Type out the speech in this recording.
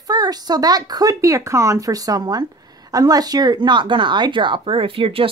First, so that could be a con for someone, unless you're not going to eyedropper. If you're just